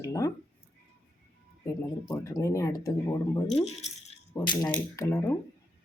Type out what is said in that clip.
இதே மாதிரி போட்டுருங்க. இனி அடுத்தது போடும்போது ஒரு லைட் கலரும்.